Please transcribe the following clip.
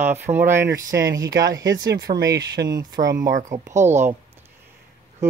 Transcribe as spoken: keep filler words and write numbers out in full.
Uh, from what I understand, he got his information from Marco Polo, who